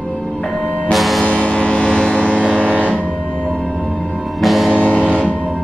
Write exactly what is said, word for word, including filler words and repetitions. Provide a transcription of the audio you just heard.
(no speech)